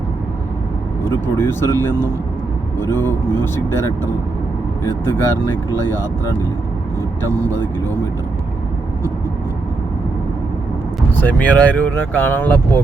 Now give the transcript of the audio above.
ഒരു പ്രൊഡ്യൂസറിൽ നിന്നും ഒരു മ്യൂസിക് ഡയറക്ടർ എഴുത്തുകാരനേക്കുള്ള യാത്ര ഉണ്ടല്ലേ, 150 കിലോമീറ്റർ. സമീർ അയിരൂരിനെ കാണാനുള്ള.